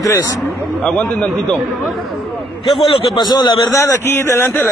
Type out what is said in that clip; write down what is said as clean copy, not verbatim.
Tres. Aguanten tantito. ¿Qué fue lo que pasó? La verdad, aquí delante de la